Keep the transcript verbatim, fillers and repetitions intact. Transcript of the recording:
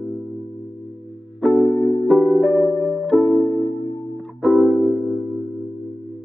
(no speech)